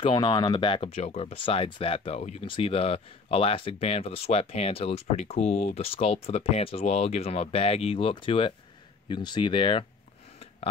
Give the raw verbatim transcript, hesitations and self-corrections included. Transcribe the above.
Going on on the back of Joker besides that, though. You can see the elastic band for the sweatpants. It looks pretty cool. The sculpt for the pants as well gives them a baggy look to it. You can see there.